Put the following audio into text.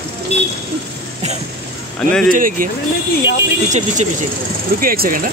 पीछे देखिए, पीछे पीछे पीछे, रुकिए एक सेकंड।